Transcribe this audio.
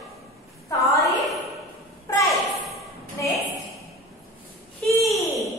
Tarif, price. Next, he.